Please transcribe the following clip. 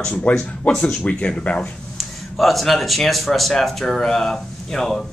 Place. What's this weekend about? Well, it's another chance for us after, you know,